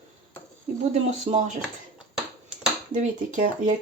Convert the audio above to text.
І будемо смажити. Дивіться, яке.